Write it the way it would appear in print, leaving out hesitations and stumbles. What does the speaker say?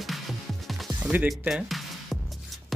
अभी देखते हैं।